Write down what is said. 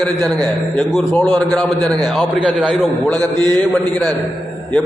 ஜனங்க, எங்க ஊர் சோழவரம் கிராம ஜனங்க, ஆப்பிரிக்கா ஜனங்க, ஐரோப்பா உலகத்தையே மன்னிக்கிறார்.